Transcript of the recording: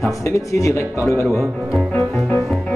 Un vrai métier direct par Levallois.